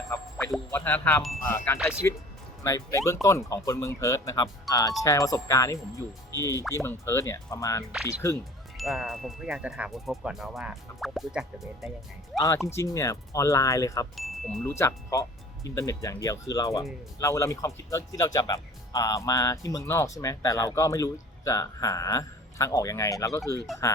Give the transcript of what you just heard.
ครับไปดูวัฒนธรรมการใช้ชีวิตในเบื้องต้นของคนเมืองเพิร์ธนะครับแชร์ประสบการณ์ที่ผมอยู่ที่เมืองเพิร์ธเนี่ยประมาณปีครึ่ง ผมก็อยากจะถามคุณภพก่อนเนาะว่าคุณภพรู้จัก The Best ได้ยังไง จริงๆเนี่ยออนไลน์เลยครับ ผมรู้จักเพราะอินเทอร์เน็ตอย่างเดียวคือเราอะเรามีความคิดที่เราจะแบบมาที่เมืองนอกใช่ไหมแต่เราก็ไม่รู้จะหาทางออกยังไงเราก็คือหา